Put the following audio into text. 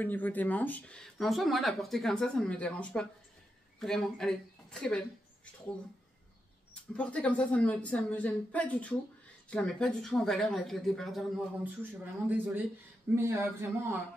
Au niveau des manches. Mais en soi, moi, la porter comme ça, ça ne me dérange pas. Vraiment, elle est très belle, je trouve. Porter comme ça, ça ne me gêne pas du tout. Je la mets pas du tout en valeur avec le débardeur noir en dessous, je suis vraiment désolée. Mais vraiment,